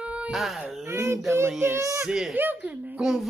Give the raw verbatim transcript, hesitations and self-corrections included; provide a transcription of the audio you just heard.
Além de amanhecer com